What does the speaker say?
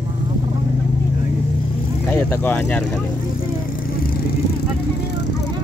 Kayak teko anyar kali.